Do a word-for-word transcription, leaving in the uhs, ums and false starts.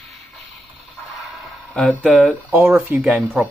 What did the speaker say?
Uh, there are a few game problems.